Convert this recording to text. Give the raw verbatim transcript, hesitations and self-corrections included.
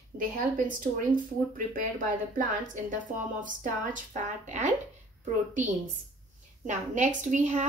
They help in storing food prepared by the plants in the form of starch, fat and proteins. Now next we have